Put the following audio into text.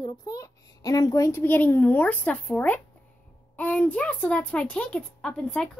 Little plant, and I'm going to be getting more stuff for it. And yeah, so that's my tank. It's UpnCycle.